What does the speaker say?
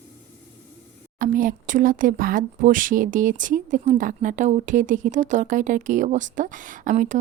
আমি এক চুলাতে ভাত বসিয়ে দিয়েছি। দেখুন ঢাকনাটা উঠিয়ে দেখি তো তরকারিটার কী অবস্থা। আমি তো